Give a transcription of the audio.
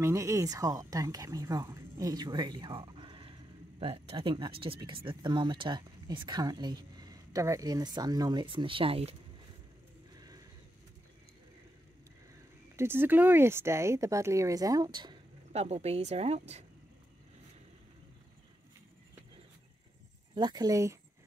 I mean, it is hot, don't get me wrong. It is really hot. But I think that's just because the thermometer is currently directly in the sun. Normally it's in the shade. But it is a glorious day. The buddleia is out. Bumblebees are out. Luckily,